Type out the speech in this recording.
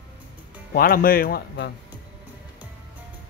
Quá là mê đúng không ạ? Vâng.